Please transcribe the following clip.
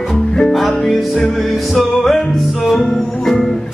I'd be a silly so and so.